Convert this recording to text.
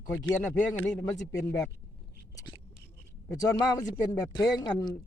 ຂ້ອຍຂຽນນະ ເພງອັນນີ້ນະ ມັນຊິເປັນແບບ ສ່ວນມາກມັນຊິເປັນແບບເພງອັນ